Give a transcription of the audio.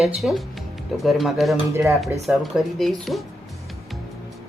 છે. તો ગરમા ગરમ ઈદડા આપણે સર્વ કરી દઈશું.